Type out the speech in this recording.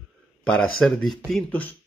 Para ser distintos.